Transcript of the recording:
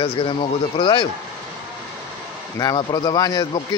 Jezge ne mogu da prodaju. Nema prodavanja zbog kiše.